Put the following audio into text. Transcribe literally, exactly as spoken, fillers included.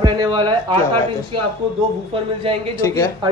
रहने वाला है। आठ आठ इंच के आपको दो वूफर मिल जाएंगे जो कि।